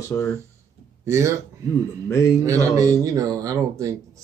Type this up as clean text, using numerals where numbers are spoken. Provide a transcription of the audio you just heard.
Sir. Yeah. You were the main. And I mean, you know, I don't think